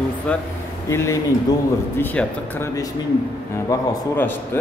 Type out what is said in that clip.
Do'stlar, 50 ming dollar deyishyapti, 45 ming baho so'rashibdi.